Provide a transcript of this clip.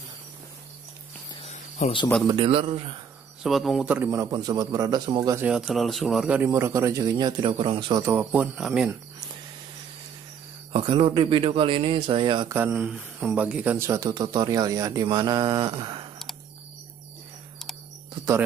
Halo Sobat Bediler, Sobat Komputer dimanapun Sobat berada, semoga sehat selalu, keluarga dimurahkan rezekinya, tidak kurang suatu apapun, amin. Oke lur, di video kali ini saya akan membagikan suatu tutorial ya, dimana tutorial